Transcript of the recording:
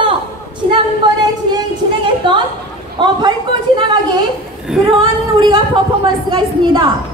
지난번에 진행했던 밟고 지나가기 그런 우리가 퍼포먼스가 있습니다.